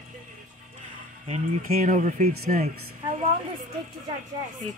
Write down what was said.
And you can't overfeed snakes. How long does it take to digest?